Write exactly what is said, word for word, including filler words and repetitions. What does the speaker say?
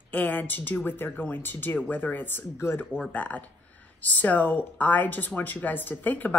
and to do what they're going to do, whether it's good or bad. So I just want you guys to think about